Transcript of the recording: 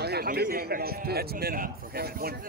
That's minimum for him. And one.